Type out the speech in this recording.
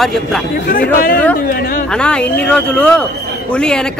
చెప్తా అన్నా, ఇన్ని రోజులు పులి వెనక.